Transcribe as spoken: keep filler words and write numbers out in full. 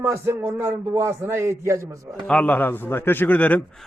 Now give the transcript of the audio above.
Olmasın, onların duasına ihtiyacımız var. Allah razı olsun dayı. Teşekkür ederim.